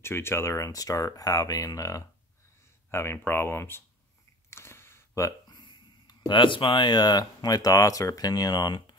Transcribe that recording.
to each other and start having problems. But that's my thoughts or opinion on